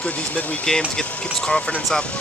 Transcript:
Good these midweek games, get people's confidence up.